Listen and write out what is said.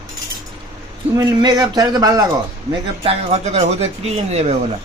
তুমি মেকআপ ছাড়া তো ভালো লাগো, মেকআপ টাকা খরচা করে হতে ফ্রি কিনে দেবে ওগুলো।